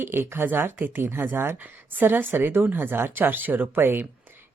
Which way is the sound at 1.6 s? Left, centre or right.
Right.